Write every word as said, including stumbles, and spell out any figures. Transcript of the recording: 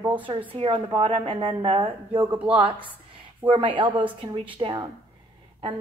Bolsters here on the bottom and then the yoga blocks where my elbows can reach down. And